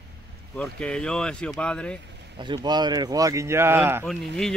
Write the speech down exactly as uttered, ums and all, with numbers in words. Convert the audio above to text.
Porque yo he sido padre. A su padre, el Joaquín ya. Un, un niñillo.